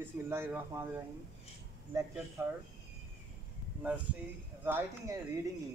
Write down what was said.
Bismillahirrahmanirrahim. Lecture third, nursery, writing and reading in.